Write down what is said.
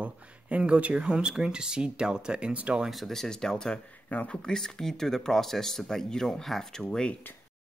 And go to your home screen to see Delta installing. So this is Delta, and I'll quickly speed through the process so that you don't have to wait.